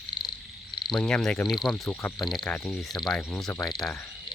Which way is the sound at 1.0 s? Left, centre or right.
Centre.